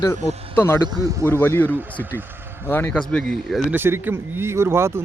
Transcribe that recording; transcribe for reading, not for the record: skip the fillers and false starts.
ഒത്ത നടുക്ക് ഒരു വലിയൊരു സിറ്റി, അതാണ് ഈ കസ്ബേഗി. ഇതിന്റെ ശരിക്കും ഈ ഒരു ഭാഗത്ത്.